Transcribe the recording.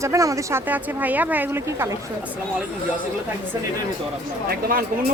যাবেন। আমাদের সাথে আছে ভাইয়া। ভাইয়া, এগুলো কি কালেকশন? আসসালামু আলাইকুম ভিউয়ার্স, এগুলো থাকছে নেটের ভিতর আপনার একদম আনকমন।